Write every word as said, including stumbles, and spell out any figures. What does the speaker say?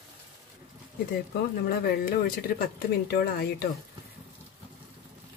ഇതിപ്പോൾ നമ്മൾ ആ വെള്ളം ഒഴിച്ചിട്ടൊരു പത്ത് മിനിറ്റോളം ആയിട്ടോ.